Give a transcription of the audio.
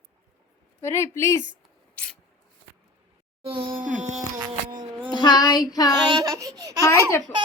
ఒరే please. Hi hi hi చెప్పు.